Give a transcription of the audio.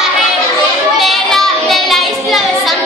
De la isla de San.